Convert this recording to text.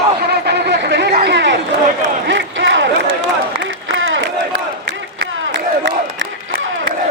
সবাই তালি দিয়ে।